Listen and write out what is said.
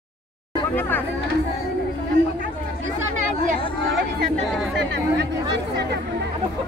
Di sana aja. Di sana, di sana. Di sana.